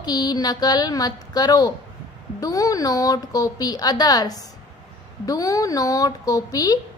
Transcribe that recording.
की नकल मत करो। Do not copy others. Do not copy.